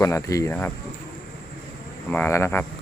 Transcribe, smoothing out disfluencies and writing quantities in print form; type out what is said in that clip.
กว่านาทีนะครับ มาแล้วนะครับ